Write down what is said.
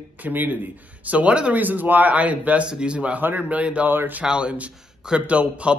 Community. So one of the reasons why I invested using my $100 million challenge crypto